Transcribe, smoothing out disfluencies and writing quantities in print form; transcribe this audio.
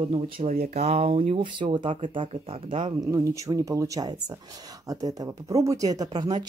Одного человека, а у него все вот так и так и так, да, ну, ничего не получается от этого. Попробуйте это прогнать.